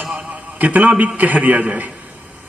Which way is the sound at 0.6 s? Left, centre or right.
Right.